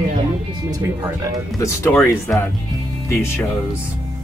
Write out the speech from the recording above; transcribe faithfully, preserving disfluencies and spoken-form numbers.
To be part of it. The stories that these shows